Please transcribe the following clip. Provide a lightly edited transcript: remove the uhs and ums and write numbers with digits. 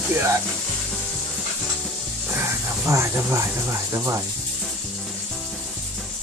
Так. Давай, давай, давай, давай.